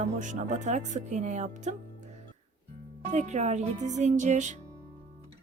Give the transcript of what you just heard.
Boşuna batarak sık iğne yaptım. Tekrar 7 zincir.